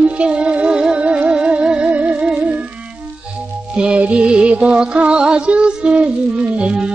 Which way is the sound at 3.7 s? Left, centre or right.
Centre.